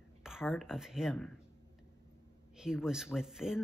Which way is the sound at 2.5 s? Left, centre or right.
Centre.